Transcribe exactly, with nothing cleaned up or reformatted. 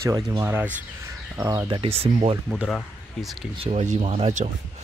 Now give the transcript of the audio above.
Shivaji Maharaj, uh, that is symbol mudra. Is King Shivaji Maharaj of.